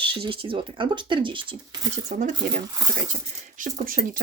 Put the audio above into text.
30 zł albo 40. Wiecie co, nawet nie wiem. Poczekajcie, szybko przeliczę.